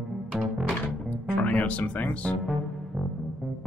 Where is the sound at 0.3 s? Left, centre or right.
Right.